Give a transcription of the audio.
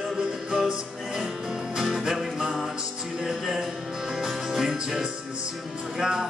With the postman, then we marched to their death, and just as soon forgot.